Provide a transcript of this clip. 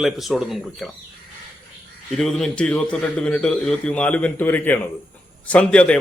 Episode മുറിക്കണം. 20 minute, 22 minute, 24 minute വരെയൊക്കെയാണത്. സന്ധ്യ.